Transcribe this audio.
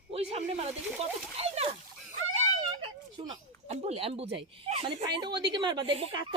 ওই সামনে মারো, দেখি কত। এই না, শোনো, আমি বলি, আমি বুঝাই, মানে পানিটা ওদিকে মারবা, দেখবো কার।